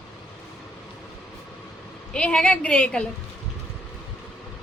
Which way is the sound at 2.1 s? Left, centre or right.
Centre.